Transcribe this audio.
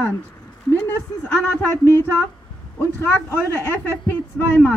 Mindestens 1,5 Meter und tragt eure FFP2-Maske.